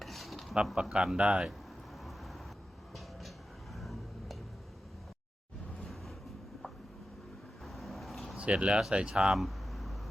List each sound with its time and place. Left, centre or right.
0.0 s zipper: centre
0.8 s speech: centre
1.5 s a sound: centre
2.9 s music: centre
7.6 s vehicle: centre
8.4 s speech: right
9.3 s a sound: centre